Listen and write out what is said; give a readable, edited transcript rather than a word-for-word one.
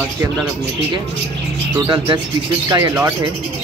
के अंदर अपने, ठीक है। टोटल 10 पीसेस का ये लॉट है।